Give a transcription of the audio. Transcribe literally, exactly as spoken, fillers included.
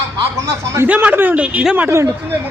మాకున్న సమస్య ఇదే మాట మీద ఉండు, ఇదే మాట మీద ఉండు. వచ్చింది.